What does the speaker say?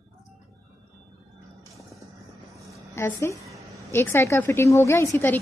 ऐसे एक साइड का फिटिंग हो गया। इसी तरीके।